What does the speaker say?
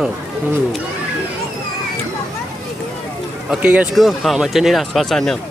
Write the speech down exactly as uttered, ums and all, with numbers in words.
Hmm. Okey guys ku, ha, macam ni lah suasana.